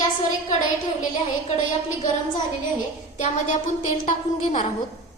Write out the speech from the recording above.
गॅसवर एक कढई ठेवलेली आहे. कढई आपली गरम झालेली आहे. त्यामध्ये आपण तेल टाकून घेणार आहोत.